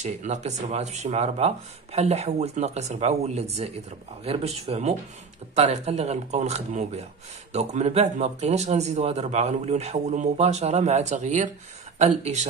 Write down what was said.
الشيء، ناقص 4 تمشي مع 4، بحال حولت ناقص 4 ولات زائد 4، غير باش تفهموا الطريقة اللي غنبقاو نخدموا بها. Donc من بعد ما بقيناش غنزيدو هاد 4، غنوليو نحولوا مباشرة مع تغيير الإشارة.